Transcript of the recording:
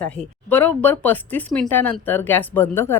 आहे. बरोबर 35 मिनिटानंतर गॅस बंद करा.